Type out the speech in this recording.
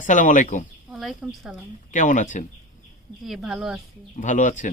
আসসালামু আলাইকুম। ওয়ালাইকুম সালাম। কেমন আছেন? জি, ভালো আছি। ভালো আছেন।